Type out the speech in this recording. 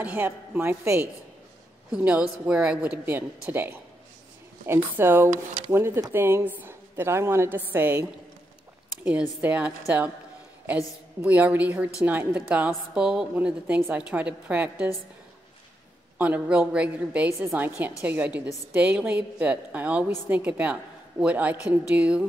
Have my faith, who knows where I would have been today. And so one of the things that I wanted to say is that, as we already heard tonight in the gospel, one of the things I try to practice on a real regular basis, I can't tell you I do this daily, but I always think about what I can do.